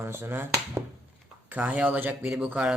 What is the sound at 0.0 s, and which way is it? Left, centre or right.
Speech, right.